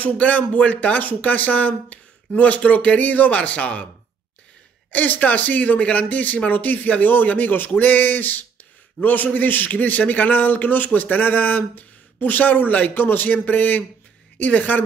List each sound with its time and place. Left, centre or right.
0.0 s a man's voice: left
4.9 s a man's voice: left